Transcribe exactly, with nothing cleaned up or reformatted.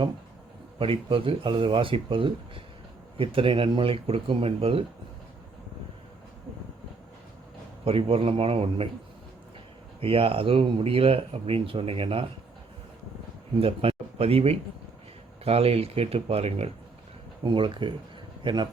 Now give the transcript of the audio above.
படிப்பது அல்லது வாசிப்பது இத்தனை நன்மைகளை கொடுக்கும் என்பது பரிபூர்ணமான உண்மை. ஐயா, அதுவும் முடியல அப்படின்னு சொன்னீங்கன்னா இந்த பதிவை காலையில் கேட்டு பாருங்கள். உங்களுக்கு என்ன.